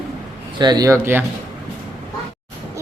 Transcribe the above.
சரி, ஓகே.